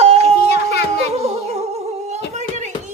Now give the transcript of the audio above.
If you don't have money. What am I gonna eat?